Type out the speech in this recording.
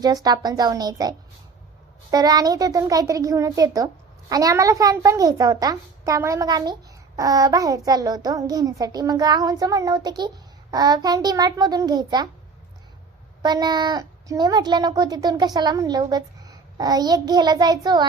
Just आपण जाऊन यायचं आहे तर आणि तिथून काहीतरी घेऊनच येतो. आणि आम्हाला फॅन पण घ्यायचा होता, त्यामुळे मग आम्ही बाहेर चाललो होतो घेण्यासाठी. मग आहोंचं म्हणणं होतं की फॅन डीमार्टमधून घ्यायचा, पण मी म्हटलं नको, तिथून कशाला म्हणलं, उगाच एक घ्यायला जायचो.